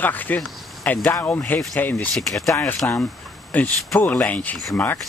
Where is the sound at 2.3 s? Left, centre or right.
Centre.